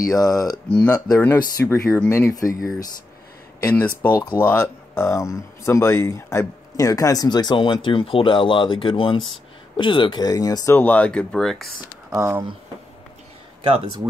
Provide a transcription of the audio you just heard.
There were no superhero minifigures in this bulk lot. Somebody, you know, it kind of seems like someone went through and pulled out a lot of the good ones, which is okay. You know, still a lot of good bricks. Got this.